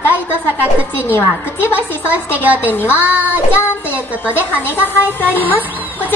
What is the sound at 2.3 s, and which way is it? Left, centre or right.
Speech, right.